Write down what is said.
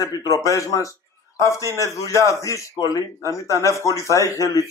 Επιτροπές μας. Αυτή είναι δουλειά δύσκολη, αν ήταν εύκολη θα είχε λυθεί.